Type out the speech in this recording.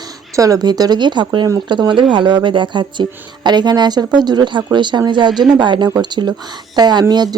চলো ভেতরে গিয়ে ঠাকুরের মুখটা তোমাদের ভালোভাবে দেখাচ্ছি। আর এখানে আসার পর জুডো ঠাকুরের সামনে যাওয়ার জন্য বায়না করছিল, তাই আমি আর